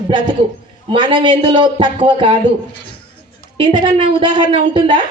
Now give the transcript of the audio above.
బ్రతుకు. మనం ఎందులో తక్కువ కాదు. ఇంతకన్నా ఉదాహరణ ఉంటుందా?